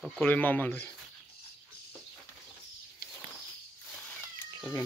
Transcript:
Acolo e mama lui. Și avem.